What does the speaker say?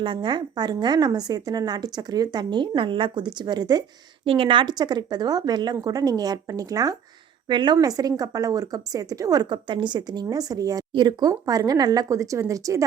இல்லைங்க. பாருங்கள், நம்ம சேர்த்துன நாட்டு சர்க்கரையும் தண்ணி நல்லா கொதிச்சு வருது. நீங்கள் நாட்டு சர்க்கரைக்கு பொதுவாக வெல்லம் கூட நீங்கள் ஆட் பண்ணிக்கலாம். வெல்லம் மெசரிங் கப்பால் ஒரு கப் சேர்த்துட்டு ஒரு கப் தண்ணி சேர்த்துனிங்கன்னா சரியாக இருக்கும். பாருங்கள், நல்லா கொதிச்சு வந்துருச்சு. இதை